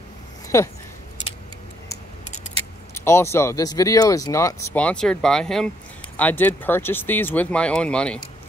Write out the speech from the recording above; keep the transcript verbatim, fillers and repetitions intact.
Also, this video is not sponsored by him. I did purchase these with my own money.